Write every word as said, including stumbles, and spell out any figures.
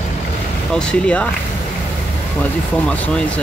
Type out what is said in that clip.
Auxiliar com as informações.